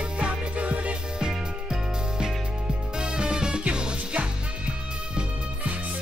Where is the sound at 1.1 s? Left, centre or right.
Right.